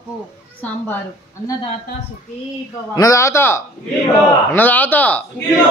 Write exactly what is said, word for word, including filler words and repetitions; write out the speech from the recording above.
Sambar. Annadata Sukhibhava. Annadata Annadata.